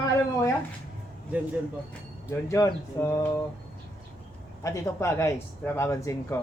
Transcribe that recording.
Pangalan mo, kuya? John John po. John John. So, at ito pa guys, napapansin ko.